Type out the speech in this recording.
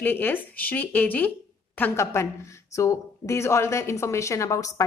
Is Shri A.G. Thankappan. So these all the information about